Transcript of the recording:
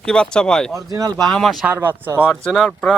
কি বাচ্চা ভাই? অরিজিনাল বাহামা ষাঁড় বাচ্চা। অরিজিনাল।